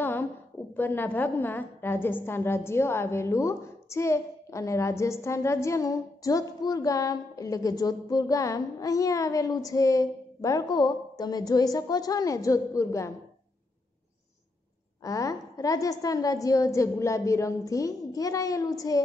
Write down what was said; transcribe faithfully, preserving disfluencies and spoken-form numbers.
ઉપરના ભાગમાં રાજસ્થાન રાજ્ય આવેલું છે અને રાજસ્થાન રાજ્યનું જોધપુર ગામ, એટલે કે જોધપુર ગામ અહીંયા આવેલું છે. બાળકો, તમે જોઈ શકો છો ને જોધપુર ગામ? આ રાજસ્થાન રાજ્ય જે ગુલાબી રંગથી ઘેરાયેલું છે.